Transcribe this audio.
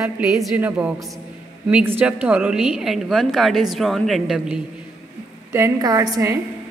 Are placed in a box, mixed up thoroughly and one card is drawn randomly. 10 cards हैं।